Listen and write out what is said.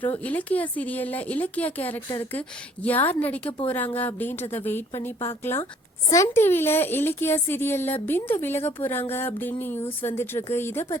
இலக்கியா சீரியல்ல இலக்கியா கேரக்டருக்கு யார் நடிக்க போறாங்க அப்படின்றத வெயிட் பண்ணி பார்க்கலாம். சன் டிவில இலக்கியா சீரியல்ல பிந்து விலக போறாங்க அப்படின்னு நியூஸ் வந்துட்டு இருக்கு. இதை பத்தி